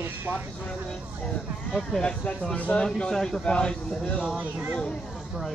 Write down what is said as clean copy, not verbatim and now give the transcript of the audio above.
Floppies around there. Yeah. That's the Okay, so I will not be sun going through the valleys and the sacrificed to the gods hills of the moon. of.